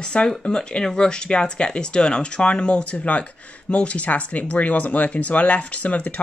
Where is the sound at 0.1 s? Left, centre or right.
Left.